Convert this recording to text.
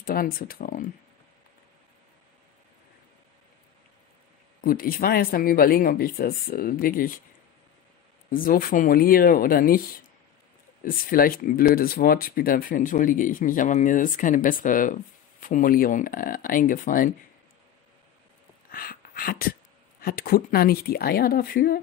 Dran zu trauen. Gut, ich war erst am Überlegen, ob ich das wirklich so formuliere oder nicht. Ist vielleicht ein blödes Wortspiel, dafür entschuldige ich mich, aber mir ist keine bessere Formulierung eingefallen. Hat Kuttner nicht die Eier dafür?